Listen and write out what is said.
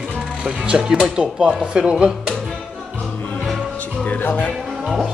Pai te tiaki mai tō pāta whero, bro. Check that out.